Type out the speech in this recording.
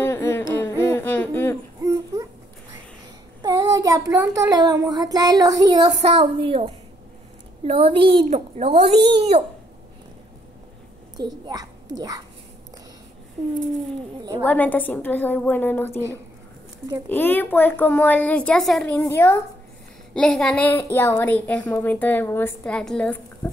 Pero ya pronto le vamos a traer los dinosaurios. Los dinos, los dinos. Sí, ya. Igualmente siempre soy bueno en los dinos. Y pues como él ya se rindió, les gané y ahora es momento de mostrar los.